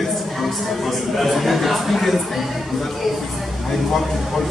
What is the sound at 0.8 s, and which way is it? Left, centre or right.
Speech, centre.